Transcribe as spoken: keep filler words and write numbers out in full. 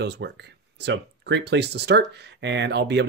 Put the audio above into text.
Those work. So great place to start, and I'll be able